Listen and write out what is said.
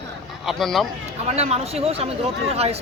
আপনার নাম? আমার নাম মানসী ঘোষ, আমি দৌলতনগর হাই।